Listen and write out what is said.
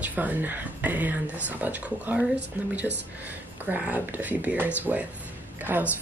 Fun, and saw a bunch of cool cars, and then we just grabbed a few beers with Kyle's.